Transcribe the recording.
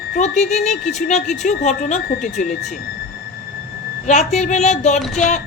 প্রতিদিনই কিছু না কিছু ঘটনা ঘটে চলেছে। রাতের বেলা দরজা।